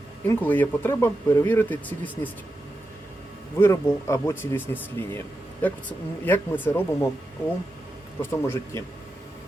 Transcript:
Інколи є потреба перевірити цілісність виробу або цілісність лінії. Як ми це робимо у простому житті?